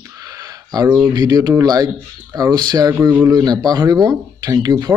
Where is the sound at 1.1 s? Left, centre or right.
Right.